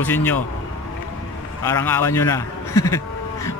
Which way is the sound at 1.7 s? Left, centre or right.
Centre.